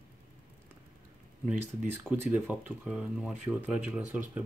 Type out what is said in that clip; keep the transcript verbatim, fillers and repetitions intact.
Nu există discuții de faptul că nu ar fi o tragere la sorți pe.